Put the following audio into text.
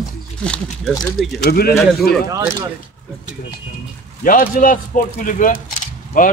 Gel sen de gel. Öbürü ne? Yağcılar Spor Kulübü. Var.